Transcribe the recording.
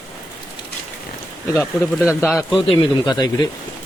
बघा, पुढे पुढे दाखवतोय मी तुमका आता इकडे.